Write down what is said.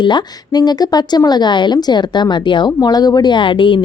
നിങ്ങൾക്ക് പച്ചമുളകായാലും ചേർത്താൽ മതിയാവും. മുളക് പൊടി ആഡ് ചെയ്യുന്നില്ല.